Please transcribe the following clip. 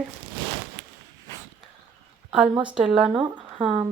Almost ಎಲ್ಲನೂ.